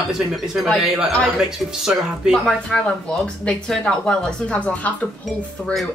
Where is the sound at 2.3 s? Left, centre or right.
Centre.